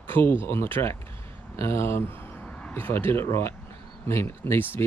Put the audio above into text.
Cool on the track, if I did it right. I mean, it needs to be